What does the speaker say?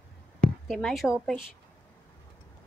Tem mais roupas.